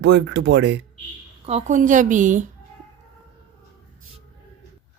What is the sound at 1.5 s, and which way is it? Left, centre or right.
Speech, right.